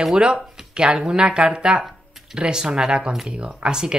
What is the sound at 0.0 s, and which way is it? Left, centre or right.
Speech, right.